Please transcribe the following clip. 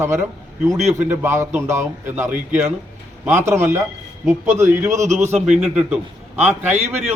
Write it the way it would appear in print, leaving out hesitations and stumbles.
സമരം UDFന്റെ ഭാഗത്തുണ്ടാകും എന്നറിയിക്കുകയാണ്. മാത്രമല്ല, 30-20 ദിവസം പിന്നിട്ടിട്ടും ആ കൈവരി.